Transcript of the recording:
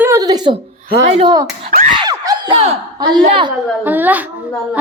তুমি তো দেখছো। আইলো। আল্লাহ আল্লাহ আল্লাহ।